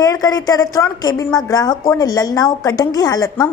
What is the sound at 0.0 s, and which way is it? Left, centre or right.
A woman's voice, centre.